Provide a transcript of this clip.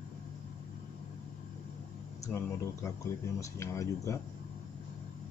Dengan modul kelap-kelipnya masih nyala juga.